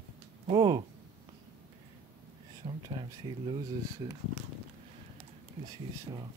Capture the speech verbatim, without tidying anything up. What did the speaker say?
Oh! Sometimes he loses it because he's so.